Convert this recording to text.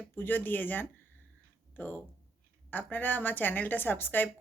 পুজো দিয়ে যান। তো আপনারা আমার চ্যানেলটা সাবস্ক্রাইব।